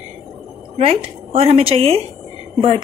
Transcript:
Right. और हमें चाहिए बर्ड।